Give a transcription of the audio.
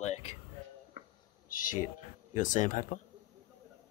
Lek. Shit. You got sandpaper?